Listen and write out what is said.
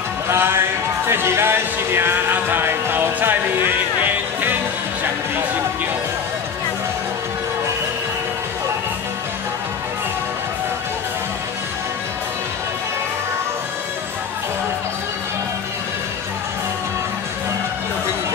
来，这是咱新娘阿太豆菜面的先天上帝心经。